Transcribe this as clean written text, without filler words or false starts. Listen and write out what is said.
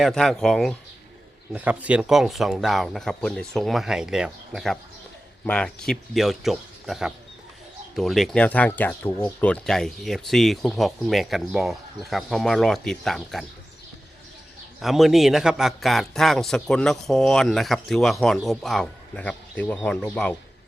นวทางของ นะครับเซียนกล้องส่องดาวนะครับเพิ่นได้ส่งมาให้แล้วนะครับ มาคลิปเดียวจบนะครับ ตัวเลขแนวทางจากถูกอกโดนใจ FC คุณพ่อคุณแม่กันบอนะครับเข้ามารอติดตามกัน มื้อนี้นะครับอากาศทางสกลนครนะครับ ถือว่าห่อนอบเอานะครับ ถือว่าห่อนอบเอา